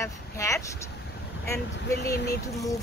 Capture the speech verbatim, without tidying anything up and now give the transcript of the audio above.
Have hatched and really need to move.